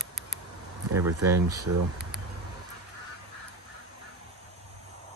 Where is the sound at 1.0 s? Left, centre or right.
Right.